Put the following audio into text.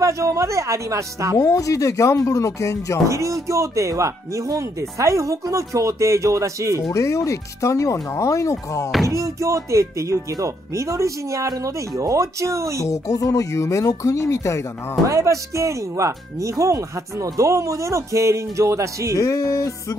馬場までありました。マジでギャンブルの県じゃん。飛龍競艇は日本で最北の競艇場だし、それより北にはないのか。飛龍競艇って言うけど、緑市にあるので要注意。どこぞの夢の国みたいだな。前橋競輪は日本初のドームでの競輪場だし、へえ、す